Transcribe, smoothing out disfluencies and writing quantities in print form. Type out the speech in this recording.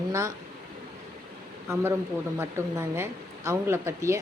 ஒன்றா அமரும் போது மட்டும்தாங்க அவங்கள பற்றிய.